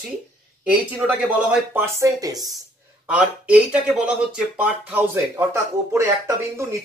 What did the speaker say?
এই চিহ্নটাকে বলা হয় পার্সেন্টেজ, আর এইটাকে বলা হচ্ছে পার থাউজেন্ড, অর্থাৎ ওপরে একটা বিন্দু, নিচে।